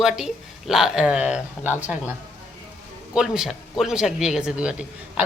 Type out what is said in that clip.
আটি লাল শাক না, কলমি শাক দিয়ে গেছে 2 আটি। আর।